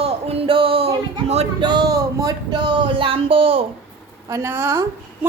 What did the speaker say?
ઊંડો, મોટો, મોટો, લાંબો અને.